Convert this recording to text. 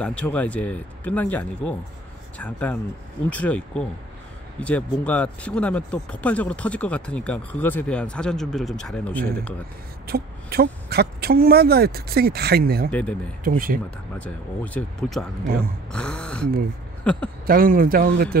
난초가 이제 끝난 게 아니고 잠깐 움츠려 있고 이제 뭔가 튀고 나면 또 폭발적으로 터질 것 같으니까 그것에 대한 사전 준비를 좀 잘 해 놓으셔야 될 것 같아요. 각 촉마다의 특색이 다 있네요. 네네네. 조금씩. 촉마다 맞아요. 오, 이제 볼 줄 아는데요. 뭐 작은 건 작은 것대로.